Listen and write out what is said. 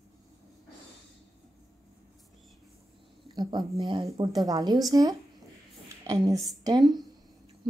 अब मैं I put the values here. N is 10.